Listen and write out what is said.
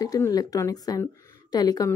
In electronics and telecommunication.